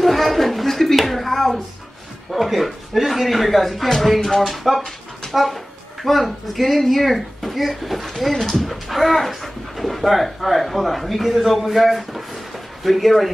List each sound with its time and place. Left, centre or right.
0.0 s a sound: centre
2.3 s speech: centre
4.2 s speech: centre
4.5 s speech: centre